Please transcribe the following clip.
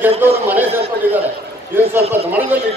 ಗೆದ್ದವರು ಮನೆ ಸೇರ್ಕೊಂಡಿದ್ದಾರೆ. ಇದನ್ನು ಸ್ವಲ್ಪ ಗಮನದಲ್ಲಿ.